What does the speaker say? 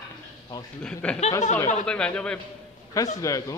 好，是，对，开始了，动这边就被开始了，怎么？